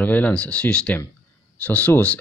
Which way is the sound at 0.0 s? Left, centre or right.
Left.